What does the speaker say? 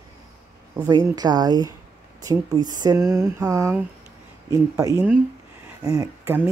Vawiin tlai thingpui sen hang in pahin.